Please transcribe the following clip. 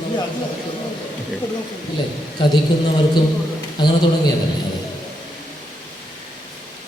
അല്ലേ, കഥിക്കുന്നവർക്കും അങ്ങനെ തുടങ്ങിയതല്ലേ അത്.